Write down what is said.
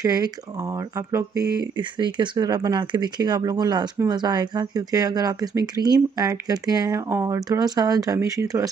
Shake. और आप लोग भी इस तरीके से ज़रा बना के देखिएगा, आप लोगों को लास्ट में मज़ा आएगा, क्योंकि अगर आप इसमें क्रीम ऐड करते हैं और थोड़ा सा जामी शीर थोड़ा।